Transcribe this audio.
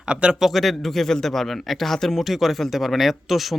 আপনারা পকেটে ঢুকে ফেলতে পারবেন, একটা হাতের মুঠোয় করে ফেলতে পারবেন, এত সুন্দর।